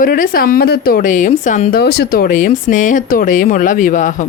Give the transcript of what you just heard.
അവരുടെ സമ്മതത്തോടെയും സന്തോഷത്തോടെയും സ്നേഹത്തോടെയുമുള്ള വിവാഹം.